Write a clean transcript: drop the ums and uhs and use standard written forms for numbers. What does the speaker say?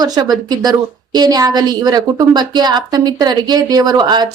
ವರ್ಷ ಬದುಕಿದ್ದರು. ಏನೇ ಆಗಲಿ, ಇವರ ಕುಟುಂಬಕ್ಕೆ, ಆಪ್ತ ಮಿತ್ರರಿಗೆ ದೇವರು ಆ